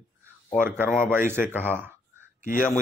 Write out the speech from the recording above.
और कर्माबाई से कहा कि यह।